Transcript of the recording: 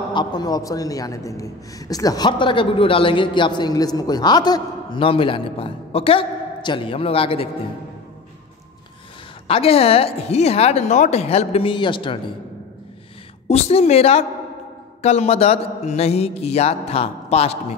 आपको हमें ऑप्शन ही नहीं आने देंगे। इसलिए हर तरह का वीडियो डालेंगे कि आपसे इंग्लिश में कोई हाथ न मिलाने पाए। ओके, चलिए हम लोग आगे देखते हैं। आगे है he had not helped me yesterday, उसने मेरा कल मदद नहीं किया था, पास्ट में।